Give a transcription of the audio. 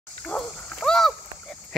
Oh!